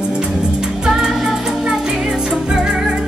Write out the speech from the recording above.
5,000 light years from Earth.